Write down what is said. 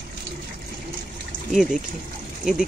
ये देखिए।